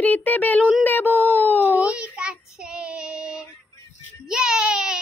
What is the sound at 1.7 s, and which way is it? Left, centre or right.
Child singing, right.